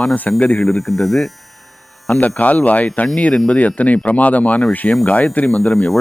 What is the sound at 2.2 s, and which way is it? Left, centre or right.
Speech, left.